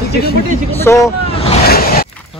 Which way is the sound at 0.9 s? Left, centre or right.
Centre.